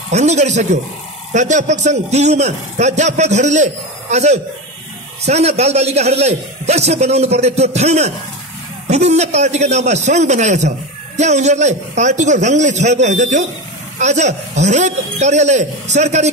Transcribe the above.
भन्ने गरिसक्यो। प्राध्यापक सङ्घ टियुमा प्राध्यापकहरूले आज साना बालबालिकाहरूलाई दक्ष बनाउनु पर्ने त्यो ठाउँमा विभिन्न पार्टीका नाममा सङ्घ बनाएछ। त्यहाँ उनीहरूलाई पार्टीको रङले छोएको होइन। त्यो आज हरेक कार्यालय सरकारी।